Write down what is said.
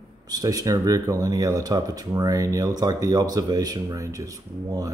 Stationary vehicle, any other type of terrain. Yeah, looks like the observation range is 1.